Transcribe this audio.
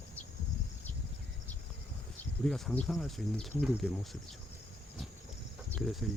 우리가 상상할 수 있는 천국의 모습이죠. 그래서 이